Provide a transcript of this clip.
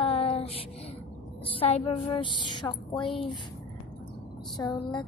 Cyberverse Shockwave. So let's.